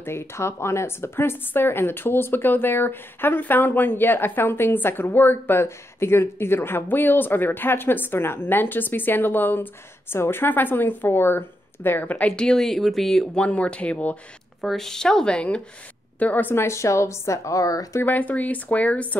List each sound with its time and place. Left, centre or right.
0.0 s speech: left
12.4 s speech: centre
13.4 s speech: centre
14.6 s a woman's voice: centre; by 18.0 s left
18.0 s speech: left